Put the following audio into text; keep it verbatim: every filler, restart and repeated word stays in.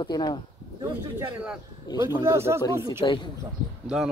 Tine. Nu știu ce are la... Ești mândru de părinții tăi? Da, nu.